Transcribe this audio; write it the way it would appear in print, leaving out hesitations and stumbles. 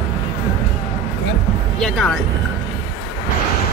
You got it? Yeah, got it.